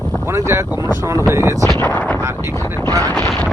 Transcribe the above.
অনেক জায়গায় কমন সমান হয়ে গেছে। আর এখানে প্রায়